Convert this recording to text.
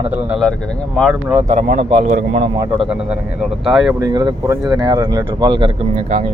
நல்லா இருக்குதுங்க. மாடு நல்லா தரமான பால் வர்க்கமான மாட்டோட கன்று தானுங்க. இதோட தாய் அப்படிங்கிறது குறைஞ்சது நேரம் 2 லிட்டர் பால் கறக்குங்க. காங்கேயம்.